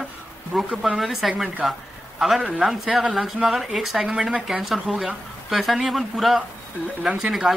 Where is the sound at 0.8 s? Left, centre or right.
Centre.